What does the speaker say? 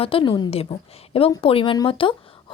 মতো নুন দেব এবং পরিমাণ মতো।